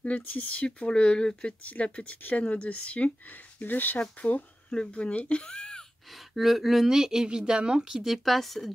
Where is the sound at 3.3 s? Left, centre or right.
Left.